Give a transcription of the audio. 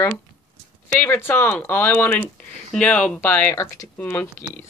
Favorite song, All I Want to Know by Arctic Monkeys.